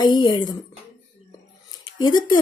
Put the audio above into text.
ஐ எழுதணும். இதுக்கு.